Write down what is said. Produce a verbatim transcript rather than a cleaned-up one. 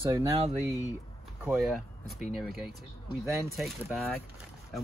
So now the coir has been irrigated. We then take the bag and